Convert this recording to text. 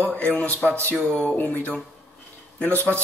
E uno spazio umido. Nello spazio